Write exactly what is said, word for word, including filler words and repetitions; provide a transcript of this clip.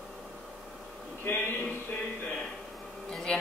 You can't even save that. Is he gonna